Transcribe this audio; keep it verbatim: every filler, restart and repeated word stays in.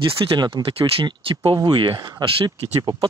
Действительно, там такие очень типовые ошибки, типа